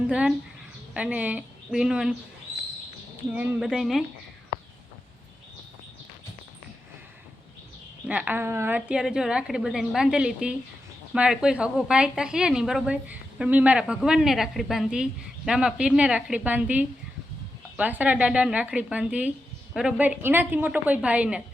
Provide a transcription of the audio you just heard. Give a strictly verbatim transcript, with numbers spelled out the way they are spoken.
બંધન અને બીનોન એન બધાને. આ અત્યારે જો રાખડી બધાને બાંધેલી હતી. મારે કોઈ હગો ભાઈ તો હે નહીં, બરોબર, પણ મેં મારા ભગવાનને રાખડી બાંધી, રામા પીરને રાખડી બાંધી, વાસરા દાદાને રાખડી બાંધી, બરોબર. એનાથી મોટો કોઈ ભાઈ નથી.